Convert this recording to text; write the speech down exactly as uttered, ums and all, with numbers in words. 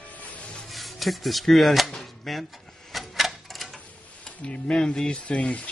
Took the screw out here, just bent. You bend these things.